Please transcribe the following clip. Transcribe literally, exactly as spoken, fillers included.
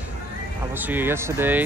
I was here yesterday.